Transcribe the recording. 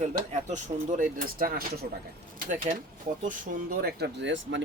ফেলবেন, এত সুন্দর এই ড্রেসটা 800 টাকায়। দেখেন কত সুন্দর একটা ড্রেস, মানে।